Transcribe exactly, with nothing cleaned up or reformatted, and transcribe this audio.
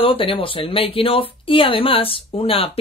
Tenemos el making of y además una